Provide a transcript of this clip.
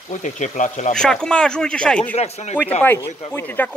Uite ce place la Și acum ajunge și aici. Uite pe aici, uite de acolo.